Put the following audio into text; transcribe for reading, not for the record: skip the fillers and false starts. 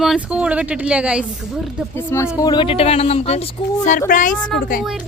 മോൻ സ്കൂൾ വിട്ടിട്ടില്ല guys. Jismon school വിട്ടിട്ട് വേണം നമുക്ക് സർപ്രൈസ് കൊടുക്കാൻ.